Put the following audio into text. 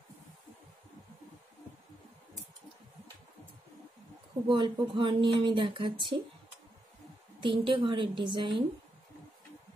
খুব অল্প ঘর নিয়ে আমি দেখাচ্ছি, তিনটে ঘরের ডিজাইন।